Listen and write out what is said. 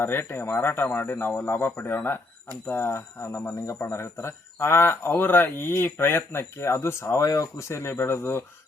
Rate ಮಾರಾಟ ಮಾಡಿ ನಾವು ಲಾಭ ಪಡೆಯೋಣ ಅಂತ ನಮ್ಮ ನಿಂಗಪ್ಪಣ್ಣವ್ರು ಹೇಳ್ತಾರೆ. ಅವರ ಈ ಪ್ರಯತ್ನಕ್ಕೆ, ಅದು ಸಾವಯವ ಕೃಷಿಯಲ್ಲಿ ಬೆಳೆದು.